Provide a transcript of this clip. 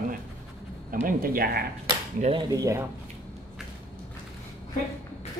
Nè, là mấy thằng cha già để đi về không?